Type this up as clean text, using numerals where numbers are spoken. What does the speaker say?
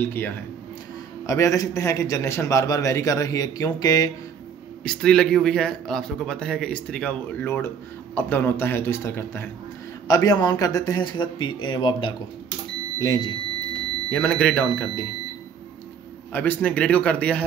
किया है। अभी आप देख सकते हैं कि जनरेशन बार बार वेरी कर रही है क्योंकि इस्त्री लगी हुई है और आप सबको पता है कि इस्त्री का load up down होता है तो इस तरह करता है। अभी हम ऑन कर देते हैं इसके साथ वापडा को। लें जी, ये मैंने ग्रिड ऑन कर दी। अब इसने ग्रिड को कर दिया है।